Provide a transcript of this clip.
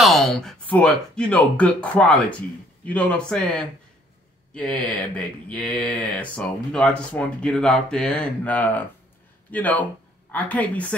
Known for, you know, good quality. You know what I'm saying? Yeah, baby. Yeah. So, you know, I just wanted to get it out there and, you know, I can't be saying.